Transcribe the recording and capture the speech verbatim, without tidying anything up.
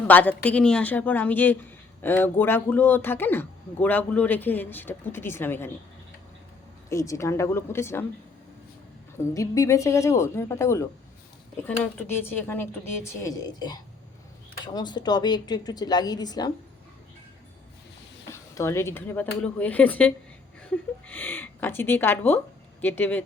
বাজার থেকে নিয়ে আসার পর আমি যে গোড়াগুলো থাকে না, গোড়াগুলো রেখে সেটা পুঁতে দিয়েছিলাম এখানে। এই যে ডান্ডাগুলো পুঁতেছিলাম, দিব্যি বেঁচে গেছে গো ধনে পাতাগুলো। এখানে একটু দিয়েছি, এখানে একটু দিয়েছি, এই যে এই যে সমস্ত টবে একটু একটু লাগিয়ে দিয়েছিলাম। তো অলরেডি ধনে পাতাগুলো হয়ে গেছে। কাঁচি দিয়ে কাটবো, কেটে।